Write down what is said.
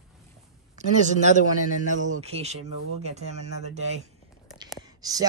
And there's another one in another location, but we'll get to them another day. So.